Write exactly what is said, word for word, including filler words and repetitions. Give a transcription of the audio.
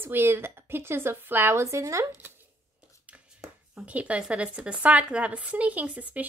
With pictures of flowers in them. I'll keep those letters to the side because I have a sneaking suspicion.